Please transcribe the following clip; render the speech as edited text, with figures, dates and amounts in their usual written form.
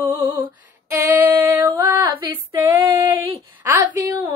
Eu avistei, havia um